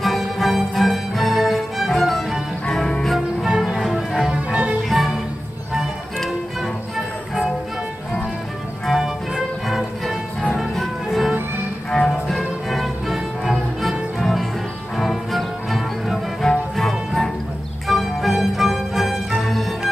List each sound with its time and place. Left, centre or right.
0.0 s music: centre
3.4 s music: centre
4.3 s music: right
4.8 s music: centre
8.9 s music: centre
11.9 s music: centre